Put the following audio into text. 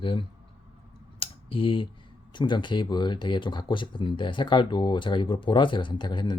지금 이 충전 케이블 되게 좀 갖고 싶었는데 색깔도 제가 일부러 보라색을 선택을 했는데.